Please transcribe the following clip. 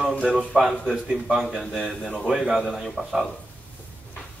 De los fans del steampunk de Noruega del año pasado.